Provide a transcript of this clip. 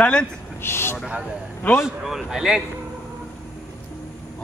Silence. Roll. Silence.